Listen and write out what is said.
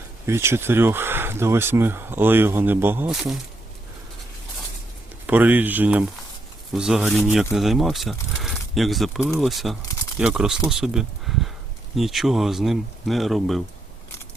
Від 4 до 8, але його небагато. Прорідженням взагалі ніяк не займався. Як запилилося, як росло собі, нічого з ним не робив.